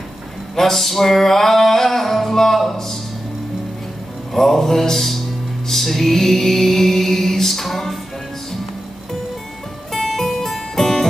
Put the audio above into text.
And I swear I've lost all this city's confidence.